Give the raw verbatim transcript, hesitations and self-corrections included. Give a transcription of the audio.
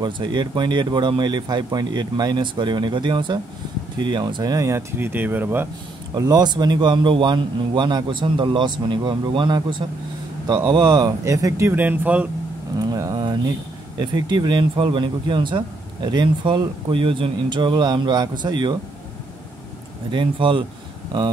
पर्छ। Eight point एटबाट मैले five point at minus गरेँ भने कति आउँछ? थ्री आउँछ, होइन? यहाँ थ्री त्यही भएर भयो। लस भनेको हाम्रो वान वान आएको छ नि त। लस भनेको हाम्रो वान आएको छ त। अब effective rainfall effective rainfall भनेको के हुन्छ? रेनफलको यो जुन इन्टरभल हाम्रो आएको छ, यो रेनफल।